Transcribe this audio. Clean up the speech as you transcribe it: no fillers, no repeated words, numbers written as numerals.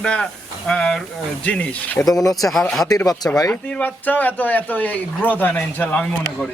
জিনিস। এ তো মনে হচ্ছে হাতির বাচ্চা ভাই। হাতির বাচ্চাও এত এত গ্রোথ হয় না ইনশাল্লাহ, আমি মনে করি।